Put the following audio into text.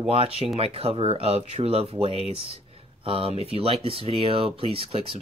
Watching my cover of True Love Ways. If you like this video, please click subscribe.